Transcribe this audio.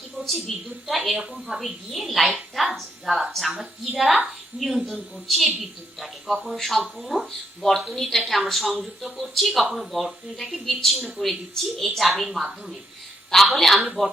কি করছি, বিদ্যুৎটা এরকম ভাবে গিয়ে লাইটটা জ্বালাচ্ছে। আমরা কি দ্বারা নিয়ন্ত্রণ করছি এই বিদ্যুৎটাকে? কখনো সম্পূর্ণ বর্তনীটাকে আমরা সংযুক্ত করছি, কখনো বর্তনীটাকে বিচ্ছিন্ন করে দিচ্ছি এই চাবির মাধ্যমে। তাহলে আমি